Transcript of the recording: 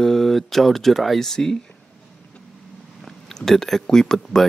The charger IC that equipped by